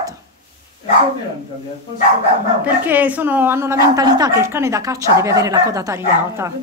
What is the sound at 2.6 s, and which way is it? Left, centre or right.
A woman's voice, centre.